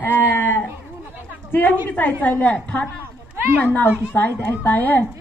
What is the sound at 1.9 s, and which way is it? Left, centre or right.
Speech, left.